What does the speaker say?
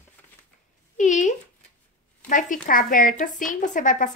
E vai ficar aberta assim, você vai passar.